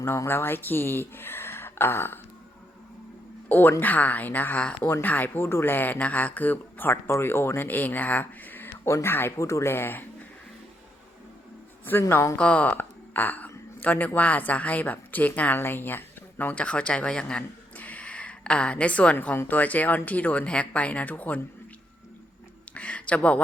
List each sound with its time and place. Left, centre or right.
0.3 s speech: left
3.5 s a woman's voice: left
7.8 s speech: left
8.9 s speech: left
9.7 s speech: left
11.9 s speech: left
12.4 s a woman's voice: left
16.6 s speech: centre
17.7 s a sound: left
19.5 s a woman's voice: left
22.7 s speech: left